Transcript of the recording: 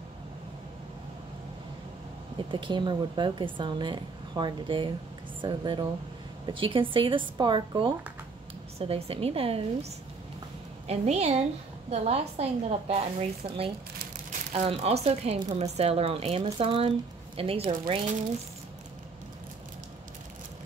If the camera would focus on it, hard to do, it's so little. But you can see the sparkle. So they sent me those. And then the last thing that I've gotten recently also came from a seller on Amazon. And these are rings.